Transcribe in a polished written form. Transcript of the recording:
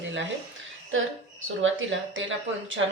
आहे. तर सुरुवातीला तेल आपण छान.